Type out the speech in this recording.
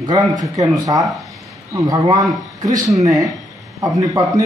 ग्रंथ के अनुसार भगवान कृष्ण ने अपनी पत्नी।